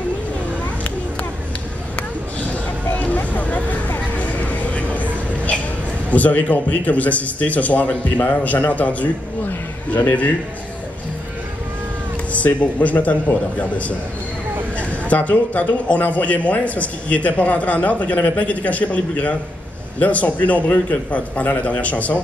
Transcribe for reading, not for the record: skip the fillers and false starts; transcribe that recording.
Vous aurez compris que vous assistez ce soir à une primeur jamais entendue, jamais vue. C'est beau. Moi, je ne m'étonne pas de regarder ça. Tantôt, on en voyait moins, c'est parce qu'ils n'étaient pas rentrés en ordre, il y en avait plein qui étaient cachés par les plus grands. Là, ils sont plus nombreux que pendant la dernière chanson.